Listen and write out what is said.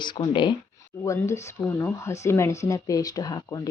ಬೇಯಿಸ್ಕೊಂಡೆ. 1 spoon ಹಸಿಮೆಣಸಿನ paste ಹಾಕ್ಕೊಂಡು.